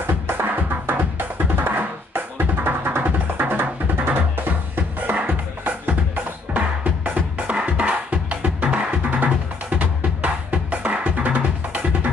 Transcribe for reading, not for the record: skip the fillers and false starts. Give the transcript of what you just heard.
(no speech)